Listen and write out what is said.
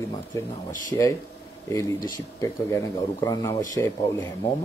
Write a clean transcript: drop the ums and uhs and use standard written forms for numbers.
වෙන්න අවශ්‍යයි. ඒ ලීඩර්ෂිප් එක ගැන ගරු කරන්න අවශ්‍යයි පවුලේ හැමෝම.